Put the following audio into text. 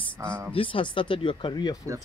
This has started your career full.